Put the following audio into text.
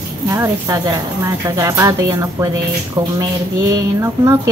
Ahora está más agravado, ya no puede comer bien, no.